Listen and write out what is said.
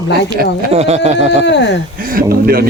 หลายพี่น้องเออ เดือน